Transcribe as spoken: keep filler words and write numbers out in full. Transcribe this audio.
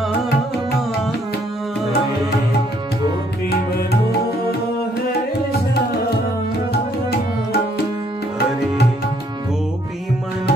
Gopi Manohar Shyama. Hare Gopi.